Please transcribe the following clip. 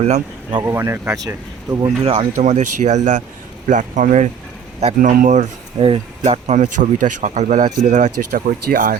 করলাম ভগবানের কাছে। তো বন্ধুরা, আমি তোমাদের শিয়ালদা প্ল্যাটফর্মের 1 নম্বর প্ল্যাটফর্মের ছবিটা সকালবেলা তুলে ধরার চেষ্টা করছি। আর